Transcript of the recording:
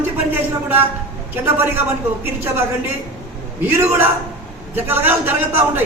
మంచి పని చేసినా కూడా చెడ్డ పనిగా మనకి ఒక్కిరించబాకండి. మీరు కూడా జకలగాలు జరుగుతూ ఉంటాయి.